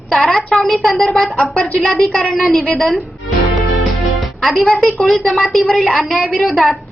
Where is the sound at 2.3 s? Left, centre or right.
Centre.